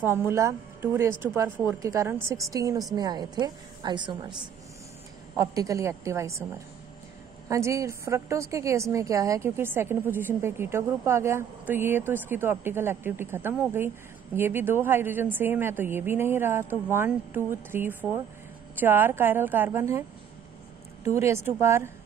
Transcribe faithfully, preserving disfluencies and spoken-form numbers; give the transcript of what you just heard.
Formula two raise to power four के कारण sixteen उसमें आए थे isomers, optically active isomer. हाँ जी, फ्रक्टोज के केस में क्या है, क्योंकि सेकंड पोजीशन पे कीटो ग्रुप आ गया तो ये तो इसकी तो ऑप्टिकल एक्टिविटी खत्म हो गई। ये भी दो हाइड्रोजन सेम है तो ये भी नहीं रहा, तो one two three four चार कायरल कार्बन है, to raise to power.